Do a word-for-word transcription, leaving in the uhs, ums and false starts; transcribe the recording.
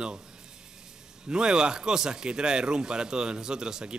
Nuevas cosas que trae Rum para todos nosotros aquí.